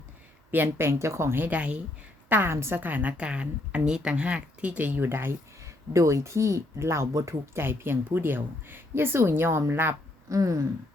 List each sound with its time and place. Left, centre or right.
0.5 s a woman's voice: right
1.5 s speech: centre
2.3 s a woman's voice: right
7.5 s a woman's voice: right
10.2 s a sound: right